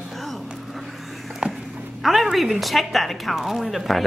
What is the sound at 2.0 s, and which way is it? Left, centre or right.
A woman's voice, centre.